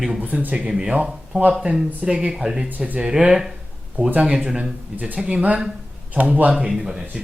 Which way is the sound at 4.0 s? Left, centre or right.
Right.